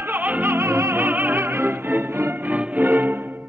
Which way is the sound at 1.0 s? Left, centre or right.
Right.